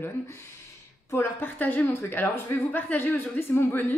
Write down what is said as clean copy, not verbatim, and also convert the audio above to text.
Pour leur partager mon truc. Alors je vais vous partager aujourd'hui, c'est mon bonus.